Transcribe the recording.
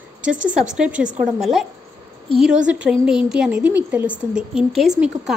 Just subscribe చేసుకోవడం వల్ల ఈరోజు ట్రెండ్ ఏంటి అనేది మీకు తెలుస్తుంది. ఇన్ కేస్ మీకు